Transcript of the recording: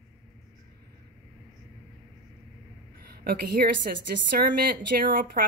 Okay, here it says discernment, general